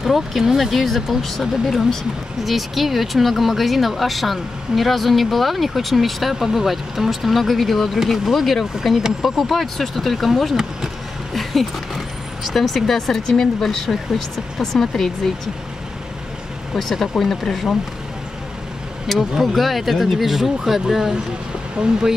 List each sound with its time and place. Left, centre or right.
0.0 s speech: centre
11.3 s speech: centre
16.7 s speech: centre
19.1 s speech: centre